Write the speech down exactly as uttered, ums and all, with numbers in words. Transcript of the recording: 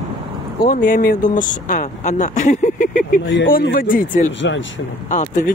Он, я имею в виду маш... А, она. Она, я Он водитель. Женщина. А, ты.